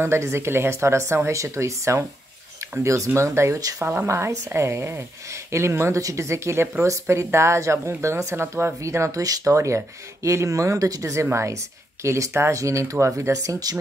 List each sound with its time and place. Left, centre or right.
0.0 s speech: right
3.8 s speech: right